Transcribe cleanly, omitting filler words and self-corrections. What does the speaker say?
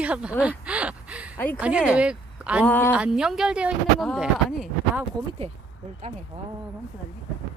아니, 아니, 근데 왜 안 연결되어 있는 건데? 아, 아니, 다 그 밑에. 뭘 땅에. 와, 망치다.